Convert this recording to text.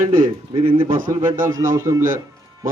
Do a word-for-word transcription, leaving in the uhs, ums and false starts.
మీరు ఇన్ని బస్సులు పెట్టాల్సిన అవసరం లే.